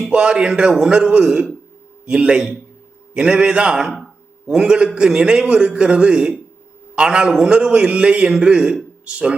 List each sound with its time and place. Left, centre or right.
0.1 s a man's voice: centre
3.9 s a sound: centre
4.5 s a man's voice: centre